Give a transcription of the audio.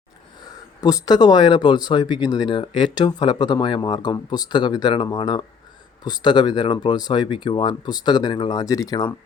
പുസ്തക വായന പ്രോത്സാഹിപ്പിക്കുന്നതിന് ഏറ്റവും ഫലപ്രദമായ മാർഗം പുസ്തക വിതരണമാണ്. പുസ്തക വിതരണം പ്രോത്സാഹിപ്പിക്കുവാൻ പുസ്തക ദിനങ്ങൾ ആചരിക്കണം.